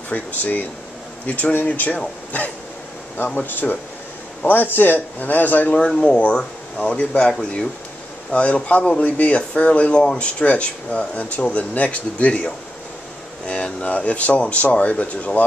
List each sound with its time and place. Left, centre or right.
0.1 s speech: left
3.3 s speech: left